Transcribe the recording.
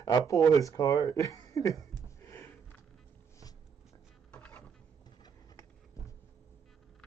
I pull his card.